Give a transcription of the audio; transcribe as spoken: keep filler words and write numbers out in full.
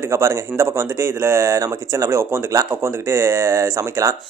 இங்கே பாருங்க, இந்த பக்கம் வந்துட்டு இதில் நம்ம கிச்சனில் அப்படியே உட்காந்துக்கலாம், உட்காந்துக்கிட்டு சமைக்கலாம்.